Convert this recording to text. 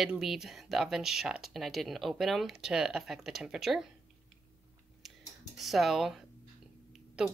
Leave the oven shut and I didn't open them to affect the temperature. So the